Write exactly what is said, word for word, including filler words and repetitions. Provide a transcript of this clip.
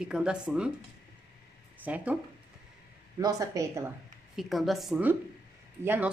Ficando assim, certo? Nossa pétala ficando assim e a nossa